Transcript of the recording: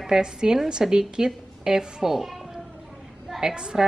Tetesin sedikit Evo Extra.